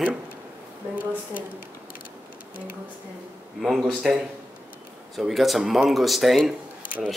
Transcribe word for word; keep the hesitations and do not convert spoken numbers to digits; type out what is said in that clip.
Here? Mangosteen. Mangosteen. Mangosteen. So we got some mangosteen. I'm gonna